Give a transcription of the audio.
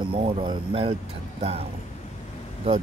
Moral meltdown. The